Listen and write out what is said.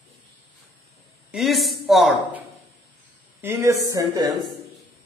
Each word in a sentence.